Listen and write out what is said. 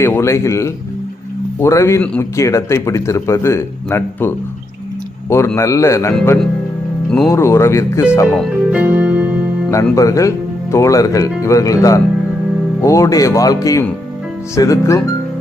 உலகில் உறவின் முக்கிய இடத்தை பிடித்திருப்பது நட்பு. ஒரு நல்ல நண்பன் 100 உறவிற்கு சமம். நண்பர்கள், தோழர்கள் இவர்கள்தான் ஒவ்வொருடைய வாழ்க்கையும் செதுக்கும்.